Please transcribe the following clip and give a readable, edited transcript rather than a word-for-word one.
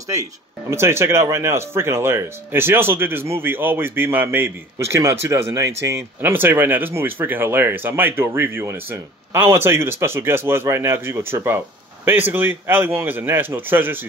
Stage. I'm gonna tell you, check it out right now. It's freaking hilarious. And she also did this movie, Always Be My Maybe, which came out in 2019. And I'm gonna tell you right now, this movie's freaking hilarious. I might do a review on it soon. I don't wanna tell you who the special guest was right now because you're gonna trip out. Basically, Ali Wong is a national treasure. She's